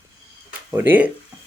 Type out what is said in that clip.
ഒരു.